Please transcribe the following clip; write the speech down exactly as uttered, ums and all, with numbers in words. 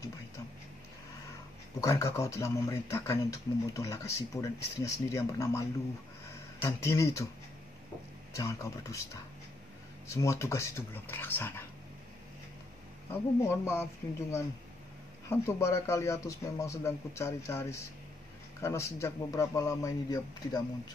Jubah hitam. Bukankah kau telah memerintahkan untuk membunuh Lakasipo dan istrinya sendiri yang bernama Lu Tantini itu? Jangan kau berdusta. Semua tugas itu belum terlaksana. Aku mohon maaf, junjungan. Hantu Bara Kaliatus memang sedang kucari-cari karena sejak beberapa lama ini dia tidak muncul.